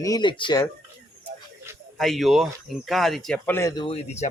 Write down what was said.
Any lecture, అయ్యో ఇంకా అది చెప్పలేదు, ఇది.